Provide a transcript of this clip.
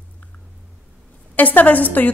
Esta vez estoy